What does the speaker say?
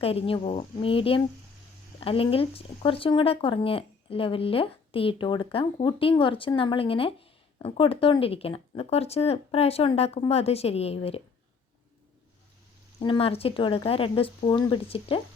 കരിഞ്ഞു പോകും. മീഡിയം അല്ലെങ്കിൽ കുറച്ചും കൂടെ കുറഞ്ഞ ലെവലിൽ തീയിട്ട് കൊടുക്കാം. കൂട്ടിയും കുറച്ചും നമ്മളിങ്ങനെ കൊടുത്തോണ്ടിരിക്കണം. അത് കുറച്ച് പ്രാവശ്യം ഉണ്ടാക്കുമ്പോൾ അത് ശരിയായി വരും. ഇങ്ങനെ മറിച്ചിട്ട് കൊടുക്കുക. 2 സ്പൂൺ പിടിച്ചിട്ട്.